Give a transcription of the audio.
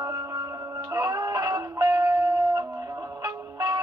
(no speech)